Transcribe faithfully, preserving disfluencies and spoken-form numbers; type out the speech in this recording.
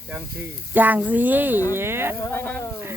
จังที่ จางสิ.